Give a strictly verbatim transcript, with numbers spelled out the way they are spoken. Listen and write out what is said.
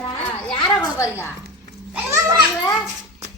யாரா கூட போறீங்க?